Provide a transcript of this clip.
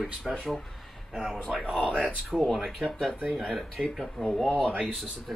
Special. And I was like, oh, that's cool. And I kept that thing. I had it taped up on a wall, and I used to sit there.